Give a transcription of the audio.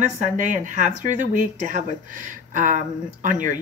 A Sunday and have through the week to have with on your